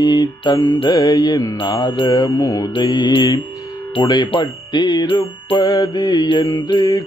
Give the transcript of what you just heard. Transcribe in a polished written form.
தந்த என் நாரமுதை புடைப்பட்டிருப்பது என்று.